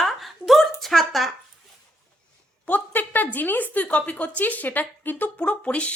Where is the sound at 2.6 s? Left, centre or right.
Left.